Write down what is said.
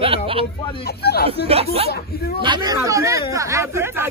Na big.